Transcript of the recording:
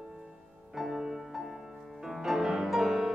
(no speech)